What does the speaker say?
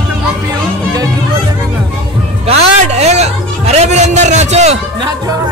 Guard, अरे वीरेंद्र नाचो। नाचो।